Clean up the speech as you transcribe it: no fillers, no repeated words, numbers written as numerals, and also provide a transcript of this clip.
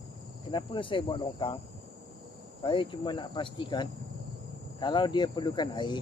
Kenapa saya buat longkang? Saya cuma nak pastikan kalau dia perlukan air.